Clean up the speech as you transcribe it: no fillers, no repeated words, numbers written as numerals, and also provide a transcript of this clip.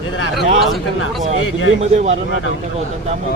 या दिल्लीमध्ये वारंवार बैठका होतात, त्यामुळे.